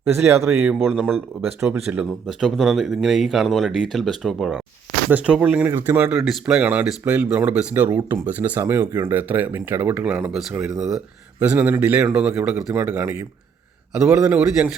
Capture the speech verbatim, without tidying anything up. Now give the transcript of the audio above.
ബസ്സിൽ യാത്ര ചെയ്യുമ്പോൾ നമ്മൾ ബസ് സ്റ്റോപ്പിൽ ചെല്ലുന്നു. ബസ് സ്റ്റോപ്പ് എന്ന് പറയുന്നത് ഇങ്ങനെ ഈ കാണുന്ന പോലെ ഡിജിറ്റൽ ബസ് സ്റ്റോപ്പുകളാണ്. ബസ് സ്റ്റോപ്പുകളിൽ ഇങ്ങനെ കൃത്യമായിട്ടൊരു ഡിസ്പ്ലേ കാണാം. ആ ഡിസ്പ്ലേയിൽ നമ്മുടെ ബസ്സിന്റെ റൂട്ടും ബസ്സിന്റെ സമയമൊക്കെ ഉണ്ട്. എത്ര മിനിറ്റ് ഇടവിട്ടുകളാണ് ബസ് വരുന്നത്, ബസ്സിന് എന്തെങ്കിലും ഡിലേ ഉണ്ടോ എന്നൊക്കെ ഇവിടെ കൃത്യമായിട്ട് കാണിക്കും. അതുപോലെ തന്നെ ഒരു ജംഗ്ഷൻ.